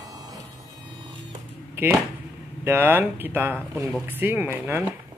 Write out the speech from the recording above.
Oke, dan kita unboxing mainan.